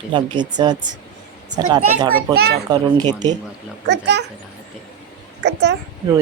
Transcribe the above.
लगेचच. चला, आता झाडू पोछा करून घेते. वॉकला पण जायचं राहते.